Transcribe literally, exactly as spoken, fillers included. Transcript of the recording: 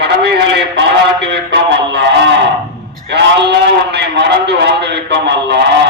கடமைகளை பாழாக்கி விட்டோம் அல்லாஹ். யா அல்லாஹ், உன்னை மறந்து வாழ்ந்து விட்டோம் அல்லாஹ்.